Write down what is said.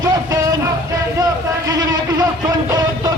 যোগ দেন। বিজেপি কৃষক ফ্রন্টের।